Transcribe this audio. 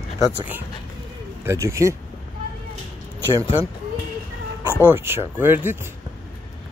დაწექი. დაჯექი. ჩემთან. ყოჩა გვერდით.